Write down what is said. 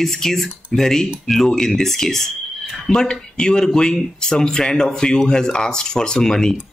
Risk is very low in this case. But you are going, some friend of you has asked for some money.